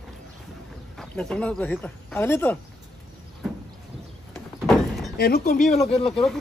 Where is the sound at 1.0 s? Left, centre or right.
Centre.